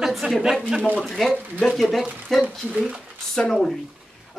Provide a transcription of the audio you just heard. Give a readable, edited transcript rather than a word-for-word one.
Du Québec, puis il montrait le Québec tel qu'il est selon lui.